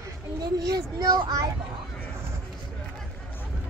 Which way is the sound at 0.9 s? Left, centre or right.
Right.